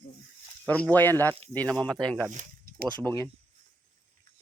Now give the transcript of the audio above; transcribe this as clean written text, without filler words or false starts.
Pero buhay yan lahat, di na mamatay ang gabi. Usbong yan.